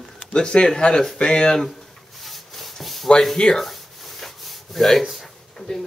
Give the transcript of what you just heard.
Let's say it had a fan right here, okay?